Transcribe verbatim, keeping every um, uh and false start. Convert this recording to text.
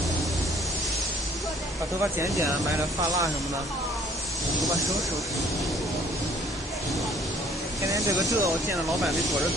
把头发剪剪，买点发蜡什么的，头发收拾收拾。天天这个这，我见到老板得躲着。